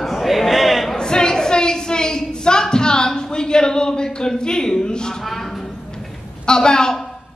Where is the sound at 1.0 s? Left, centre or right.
Centre.